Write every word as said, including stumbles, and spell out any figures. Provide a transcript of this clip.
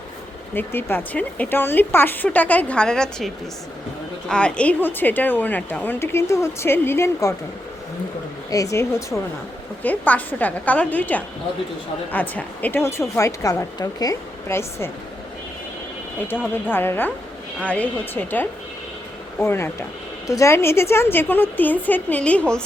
দেখতেই পাচ্ছেন, এটা অনলি পাঁচশো টাকায় ঘাড়ারা থ্রি পিস। আর এই হচ্ছে এটার ওড়নাটা, ওড়নাটা কিন্তু হচ্ছে লিলেন কটন। এই যে হচ্ছে ওড়না, ওকে, পাঁচশো টাকা। কালার দুইটা? আচ্ছা, এটা হচ্ছে হোয়াইট কালারটা, ওকে, প্রাইস সেম। এটা হবে ঘাড়ারা, আর এই হচ্ছে এটার ওড়নাটা। তো যারা নিতে চান যে কোনো তিন সেট নিলেই হোলসেল।